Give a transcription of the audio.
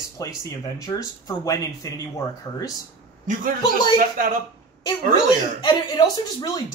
Displace the Avengers for when Infinity War occurs. You could have just set that up It really, and it also just really